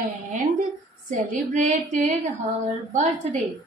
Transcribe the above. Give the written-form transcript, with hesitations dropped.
And celebrated her birthday.